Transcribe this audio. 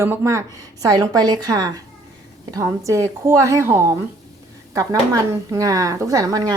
อะมากๆ ใส่ลงไปเลยค่ะ เห็ดหอมเจคั่วให้หอม กับน้ำมันงาต้องใส่น้ำมันงา